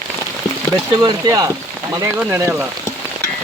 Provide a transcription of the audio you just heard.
ಬೆಚ್ಚಗೂ ಇರ್ತೀಯ, ಮನೆಗೂ ನಡೆಯಲ್ಲ.